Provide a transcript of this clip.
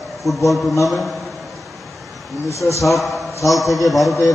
Football tournament. 1960 সাল থেকে ভারতের।